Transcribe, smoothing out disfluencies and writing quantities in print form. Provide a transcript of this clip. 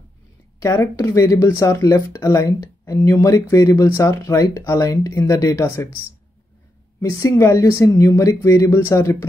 Character variables are left aligned and numeric variables are right aligned in the datasets. Missing values in numeric variables are